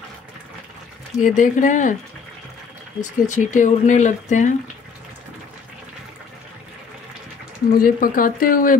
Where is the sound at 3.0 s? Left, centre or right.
Left.